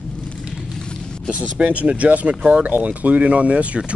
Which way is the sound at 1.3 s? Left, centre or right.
Right.